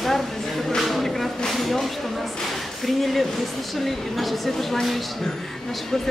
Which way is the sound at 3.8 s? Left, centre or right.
Centre.